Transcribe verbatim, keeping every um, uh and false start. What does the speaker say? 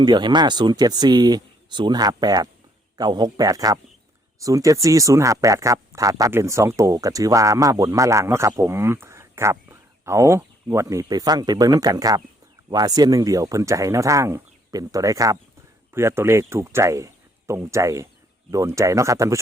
เดียวให้มา ศูนย์ เจ็ด สี่ ศูนย์ ห้า แปด เก้า หก แปด ครับ ศูนย์ เจ็ด สี่ ศูนย์ ห้า แปด ครับ ถ้าตัดเลนสองตัวก็ถือว่ามาบนมาล่างเนาะครับผมครับ เอางวดนี้ไปฟังไปเบิ่งน้ำกันครับ ว่าเซียนหนึ่งเดียวเพิ่นจะให้แนวทางเป็นตัวใดครับ เพื่อตัวเลขถูกใจตรงใจโดนใจเนาะครับท่านผู้ชม